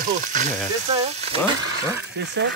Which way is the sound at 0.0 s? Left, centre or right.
Right.